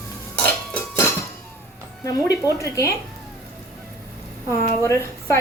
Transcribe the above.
நான் மூடி போட்டிருக்கேன். ஒரு 5